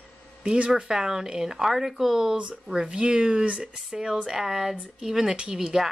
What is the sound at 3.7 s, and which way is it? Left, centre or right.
Speech, centre.